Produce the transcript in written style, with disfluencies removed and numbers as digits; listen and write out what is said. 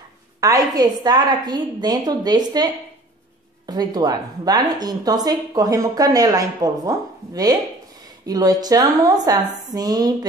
Hay que estar aquí dentro de este ritual, ¿vale? Y entonces cogemos canela en polvo, ¿ve? Y lo echamos así.